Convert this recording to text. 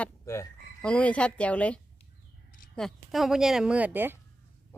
แต่ ของหนูนี่ชัดแจ๋วเลยนะถ้าของพ่อใหญ่น่ะมืดเด้